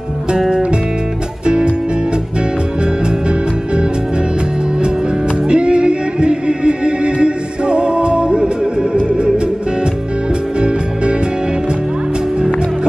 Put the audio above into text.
이 빗속을.